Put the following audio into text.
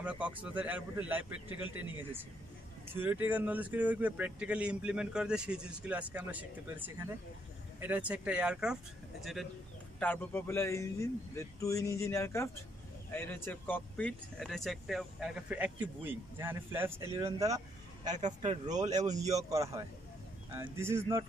আমরা কক্সবাজার এয়ারপোর্টে live practical training এসেছি। থিওরিটিক্যাল নলেজগুলো কীভাবে প্র্যাকটিক্যালি ইমপ্লিমেন্ট করা যায়, সেই জিনিসগুলো আজকে আমরা শিখতে পেরেছি এখানে। এটা হচ্ছে একটা এয়ারক্রাফট, যেটা turbo propeller engine, যে twin engine aircraft. এটা হচ্ছে ককপিট। এটা হচ্ছে একটা এয়ারক্রাফটের অ্যাক্টিভ উইং, যেখানে ফ্ল্যাপস এলিরন দ্বারা এয়ারক্রাফটের রোল এবং ইয়ক করা হয়। This is not